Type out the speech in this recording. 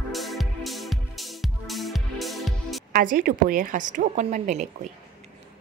আজিৰ দুপৰীয়াৰ সাজটো অকণমান বেলেগকৈ।